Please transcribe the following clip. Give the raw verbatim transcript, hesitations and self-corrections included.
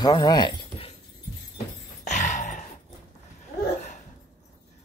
All right.